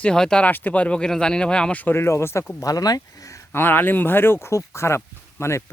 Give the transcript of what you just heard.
হয়তো আর আসতে পারবো কিনা জানি না ভাই, আমার শরীরের অবস্থা খুব ভালো নয়, আমার আলিম ভাইয়েরও খুব খারাপ, মানে।